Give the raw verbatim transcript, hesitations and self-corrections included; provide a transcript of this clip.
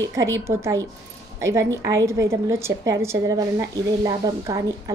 కరిగిపోతాయి. ఇవన్నీ ఆయుర్వేదంలో చెప్పారు. చదవడం వలన ఇదే లాభం. కానీ.